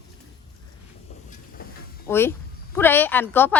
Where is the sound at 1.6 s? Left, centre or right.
Left.